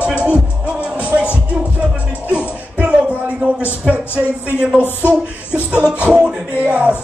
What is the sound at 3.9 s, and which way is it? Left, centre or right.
Speech, right.